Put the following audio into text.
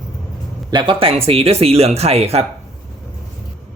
แล้วก็แต่งสีด้วยสีเหลืองไข่ครับ